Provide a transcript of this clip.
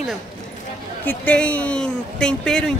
Que tem tempero em